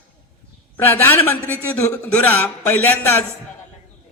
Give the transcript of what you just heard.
प्रधानमंत्रीची धुरा पहिल्यांदाच.